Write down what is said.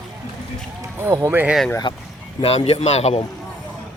โอ้โหไม่แห้งเลยครับ น้ำเยอะมากครับผม